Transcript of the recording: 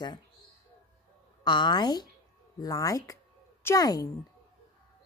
I like Jane.